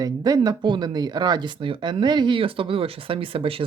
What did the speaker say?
День наповнений радісною енергією, особливо, якщо самі себе ще.